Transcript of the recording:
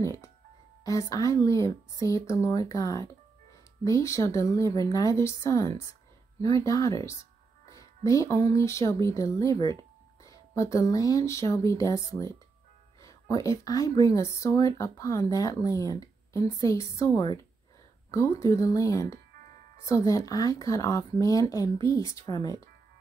As I live, saith the Lord God, they shall deliver neither sons nor daughters. They only shall be delivered, but the land shall be desolate. Or if I bring a sword upon that land, and say, Sword, go through the land, so that I cut off man and beast from it.